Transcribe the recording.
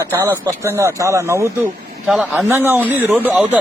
చాలా స్పష్టంగా, చాలా నవ్వుతూ, చాలా అందంగా ఉంది. ఇది రోడ్డు అవతల.